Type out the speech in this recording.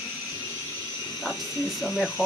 Θα ψήσω με.